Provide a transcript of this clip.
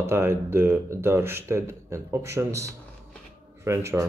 Bataille de Dartsedo and options. French Army.